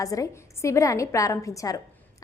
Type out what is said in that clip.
హాజరై శిబిరాన్ని ప్రారంభించారు.